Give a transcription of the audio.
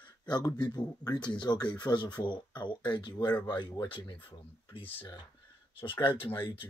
Yeah, good people, greetings. Okay, first of all, I will urge you, wherever you're watching me from, please subscribe to my YouTube.